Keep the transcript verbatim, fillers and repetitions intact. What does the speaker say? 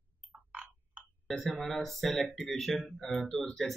जैसे हमारा cell activation, तो जैसे।